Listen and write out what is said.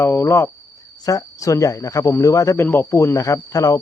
รอบ ซะส่วนใหญ่นะครับผมหรือว่าถ้าเป็นบ่อปูนนะครับ ถ้าเรา